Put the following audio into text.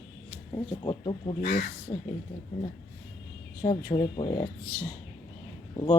ঠিক আছে, কত কুড়ি এসছে, এই দেখো না, সব ঝরে পড়ে যাচ্ছে।